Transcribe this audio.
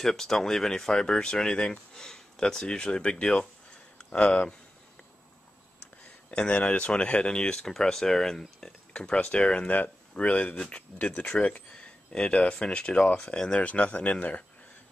Tips don't leave any fibers or anything. That's usually a big deal. And then I just went ahead and used compressed air, and that really did the trick. It finished it off, and there's nothing in there.